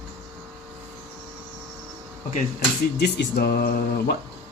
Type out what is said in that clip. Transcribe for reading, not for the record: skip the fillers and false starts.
Okay, I see this is the what?